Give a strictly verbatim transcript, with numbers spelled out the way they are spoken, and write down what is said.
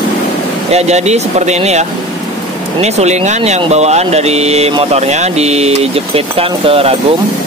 Ya, jadi seperti ini ya. Ini sulingan yang bawaan dari motornya dijepitkan ke ragum.